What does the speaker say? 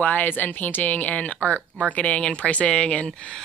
and painting and art marketing and pricing and